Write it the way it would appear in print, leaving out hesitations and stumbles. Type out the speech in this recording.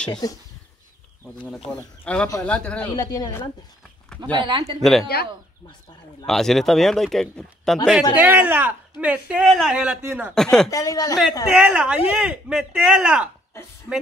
No tiene la cola. Ahí va para adelante, Alfredo. Ahí la tiene adelante. Más para adelante, Dile. Ya. Más para adelante. Ah, si le está viendo, hay que tanteo. ¡Metela! ¡Metela, gelatina! ¡Metela! ¡Allí! ¡Metela!